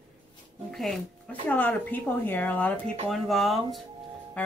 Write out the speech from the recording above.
Okay, I see a lot of people here, a lot of people involved. All